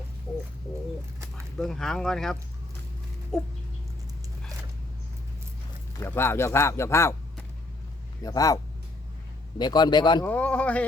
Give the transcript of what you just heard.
โอ้โห เบิ่งหางก่อนครับ อย่าพลาดอย่าพลาดอย่าพลาด อย่าพลาด เบรกก่อนเบรกก่อน โอ้ย